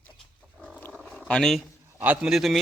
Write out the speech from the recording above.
आणि आतमध्ये तुम्ही.